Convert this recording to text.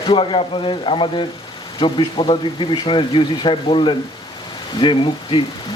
একটু আগে আমাদের 24 পদাতিক ডিভিশনের জিওসি সাহেব বললেন যে মুক্তি।